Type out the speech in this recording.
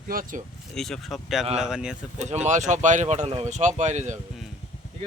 বুঝতে পারছো? এইসব সব ট্যাগ লাগানি আছে। এসব মাল সব বাইরে পাঠানো হবে, সব বাইরে যাবে। ঠিক।